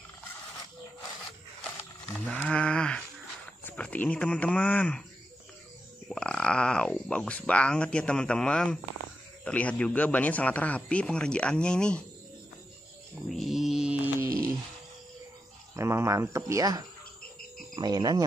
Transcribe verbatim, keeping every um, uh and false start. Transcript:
Nah, seperti ini teman-teman. Wow, bagus banget ya teman-teman. Terlihat juga bannya sangat rapi pengerjaannya ini. Wih, memang mantep ya. Mainan.